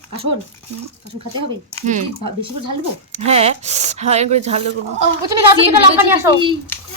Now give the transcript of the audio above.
আসুন আসুন, খেতে হবে। বেশি করে ঝাল দেবো। হ্যাঁ হ্যাঁ, এরকম করে ঝাল করবো। বুঝলি, দাও, লঙ্কা নিয়ে আসো।